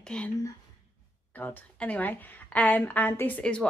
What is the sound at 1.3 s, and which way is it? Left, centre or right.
A woman's voice, centre.